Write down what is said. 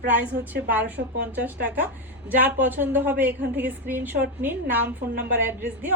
Price হচ্ছে 1250 টাকা। যার পছন্দ হবে এখান থেকে স্ক্রিনশট নিন, নাম, phone number, address দিয়ে।